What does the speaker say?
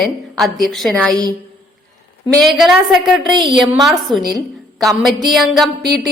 അധ്യക്ഷനായി. മേഖലാ secretary MR Sunil, committee അംഗം PT.